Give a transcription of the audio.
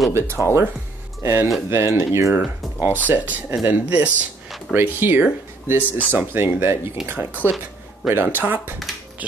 Little bit taller, and then you're all set. And then this right here, this is something that you can kind of clip right on top, just